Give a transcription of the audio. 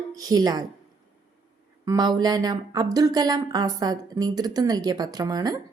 ഹിലാൽ. മൗലാന അബുൽ കലാം ആസാദ് നേതൃത്വം നൽകിയ പത്രമാണ്.